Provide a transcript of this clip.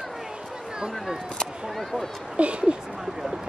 100 4x4.